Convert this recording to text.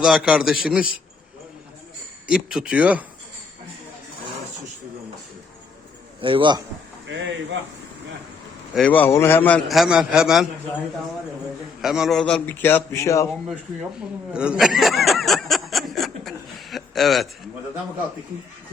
Daha kardeşimiz ip tutuyor. Eyvah. Eyvah. Eyvah, onu hemen hemen hemen. Hemen oradan bir kağıt bir şey al. 15 gün yapmadım ya. Evet. Odada mı kalktık?